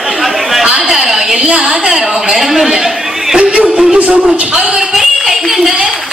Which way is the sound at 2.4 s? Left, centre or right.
Centre.